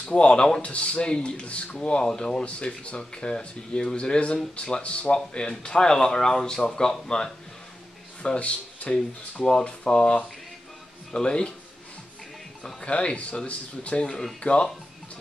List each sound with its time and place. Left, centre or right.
0.0 s speech: left
4.8 s speech: left
5.1 s speech: left
8.2 s speech: left
8.9 s speech: centre
12.8 s speech: left